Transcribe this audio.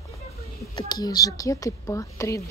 Вот такие жакеты по 3D.